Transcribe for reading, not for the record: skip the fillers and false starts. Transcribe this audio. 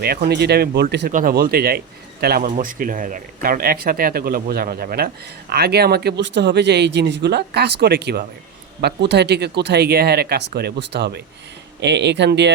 এখনই যদি আমি ভোল্টেজের কথা বলতে যাই তাহলে আমার মুশকিল হয়ে যাবে, কারণ একসাথে এতগুলো বোঝানো যাবে না। আগে আমাকে বুঝতে হবে যে এই জিনিসগুলো কাজ করে কিভাবে বা কোথায় থেকে কোথায় গিয়ে হারে কাজ করে বুঝতে হবে। এখান দিয়ে।